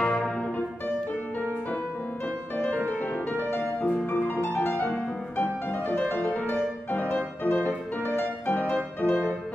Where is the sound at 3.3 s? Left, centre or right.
Left.